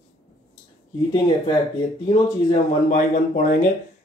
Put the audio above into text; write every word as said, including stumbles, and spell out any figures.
Heating effect, ये तीनों चीजें हम one by one पढ़ेंगे।